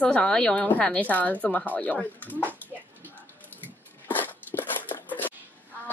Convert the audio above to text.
我想要用用看，没想到这么好用。